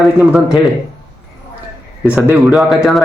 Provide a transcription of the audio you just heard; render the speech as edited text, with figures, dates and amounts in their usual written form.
ಅದಕ್ಕೆ ನಿಮ್ದು ಅಂತ ಹೇಳಿ. ಈ ಸದ್ಯ ವಿಡಿಯೋ ಹಾಕತ್ತೆ ಅಂದ್ರೆ.